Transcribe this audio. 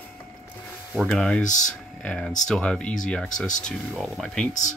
Organize and still have easy access to all of my paints.